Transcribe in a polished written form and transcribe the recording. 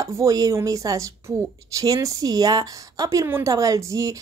Voye yon mesaj pou Chensia, anpil moun ta pral di.